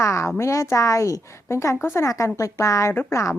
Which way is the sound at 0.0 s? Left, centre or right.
Left.